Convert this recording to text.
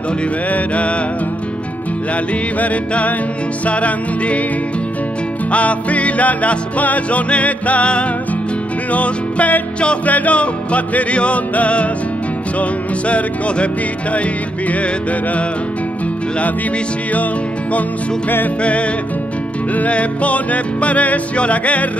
Olivera, la libertad en Sarandí, afila las bayonetas, los pechos de los patriotas son cercos de pita y piedra. La división con su jefe le pone precio a la guerra.